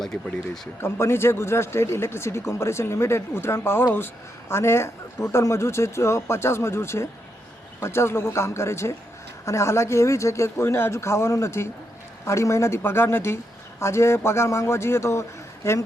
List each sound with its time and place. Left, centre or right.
0.0 s speech: centre
0.8 s speech: left